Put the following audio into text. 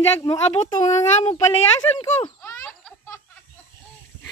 Jag mo abot to nga mo palayasan ko.